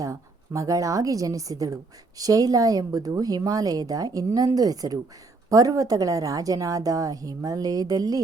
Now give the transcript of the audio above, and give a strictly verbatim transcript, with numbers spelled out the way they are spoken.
ಮಗಳಾಗಿ ಜನಿಸಿದಳು. ಶೈಲ ಎಂಬುದು ಹಿಮಾಲಯದ ಇನ್ನೊಂದು ಹೆಸರು. ಪರ್ವತಗಳ ರಾಜನಾದ ಹಿಮಾಲಯದಲ್ಲಿ.